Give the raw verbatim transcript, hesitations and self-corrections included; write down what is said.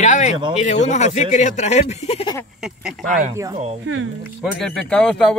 Y de unos así quería traerme. Ay, Dios. Porque el pescado está bueno.